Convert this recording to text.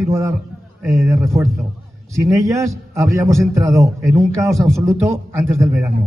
Continuada de refuerzo. Sin ellas, habríamos entrado en un caos absoluto antes del verano.